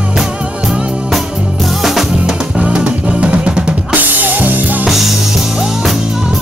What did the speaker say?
Have life and it's only by your grace. I'm saved by. Oh.